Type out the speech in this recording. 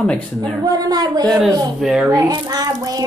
Comics in there. What am I wearing? That is very What am I wearing?